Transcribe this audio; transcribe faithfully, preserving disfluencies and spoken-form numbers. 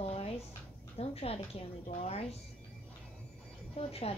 Boys. Don't try to kill me, boys. Don't try to.